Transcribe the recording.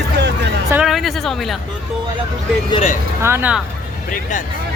सगळं नवीन दिसतं स्वामीला. तो वाला खूप डेंजर आहे. हा ना. Break dance.